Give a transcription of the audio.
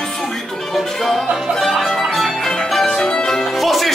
Suíto um pão de Vocês.